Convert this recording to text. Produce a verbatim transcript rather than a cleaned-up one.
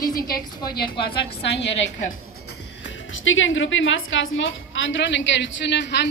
Leasing Expo երկու հազար քսաներեքը։ Շտիգեն գրուպի մաս կազմող Անդրոն ընկերությունը։